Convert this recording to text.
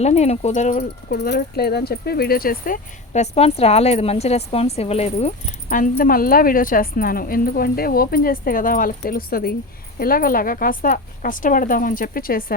నేను కుదరట్లేదు అని చెప్పి వీడియో చేస్తే రెస్పాన్స్ రాలేదు, మంచి రెస్పాన్స్ ఇవ్వలేదు. అంతే మళ్ళీ వీడియో చేస్తున్నాను. ఎందుకంటే ఓపెన్ చేస్తే కదా వాళ్ళకి తెలుస్తుంది. ఎలాగోలాగా కాస్త కష్టపడదామని చెప్పి చేశాను.